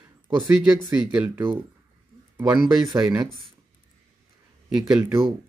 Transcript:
Cosec x equal to 1 by sin x equal to.